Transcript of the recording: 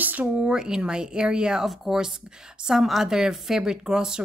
Store in my area, of course, some other favorite grocery.